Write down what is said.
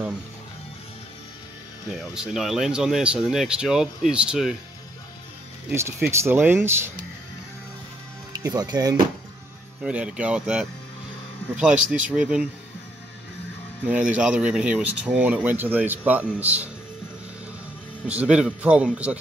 Yeah, obviously no lens on there, so the next job is to fix the lens, if I can. I already had a go at that. Replace this ribbon. Now this other ribbon here was torn, it went to these buttons, which is a bit of a problem because I